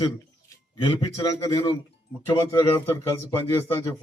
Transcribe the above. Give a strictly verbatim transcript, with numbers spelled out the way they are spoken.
గెలిపించినాక నేను ముఖ్యమంత్రి గారితో కలిసి పనిచేస్తా అని చెప్పి.